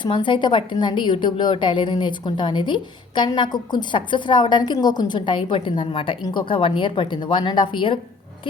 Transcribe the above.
Months అయితే పట్టిందండి యూట్యూబ్లో టైలరింగ్ నేర్చుకుంటాం అనేది. కానీ నాకు కొంచెం సక్సెస్ రావడానికి ఇంకో కొంచెం టైం పట్టింది అనమాట. ఇంకొక 1 ఇయర్ పట్టింది. 1.5 ఇయర్కి.